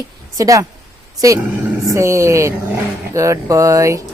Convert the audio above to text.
Sit down. Sit. Sit. Good boy.